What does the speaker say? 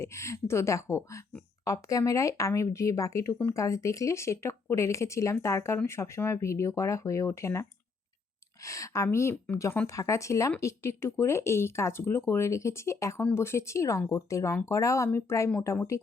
তো দেখো, অফ ক্যামেরায় আমি যে বাকিটুকুন কাজ দেখলে সেটা করে রেখেছিলাম, তার কারণ সবসময় ভিডিও করা হয়ে ওঠে না। আমি যখন ফাঁকা ছিলাম একটু একটু করে এই কাজগুলো করে রেখেছি। এখন বসেছি রং করতে। রং করাও আমি প্রায় মোটামুটি।